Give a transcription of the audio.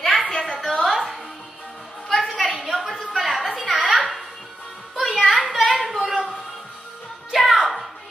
Gracias a todos por su cariño, por sus palabras y nada. Boyando el burro. ¡Chao!